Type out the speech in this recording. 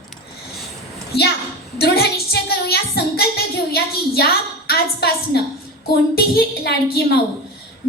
या दृढ निश्चय करूया, संकल्प घेऊया की या आजपासनं कोणतीही लाडकी माऊ.